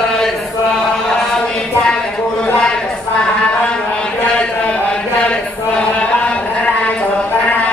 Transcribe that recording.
स्वाहा।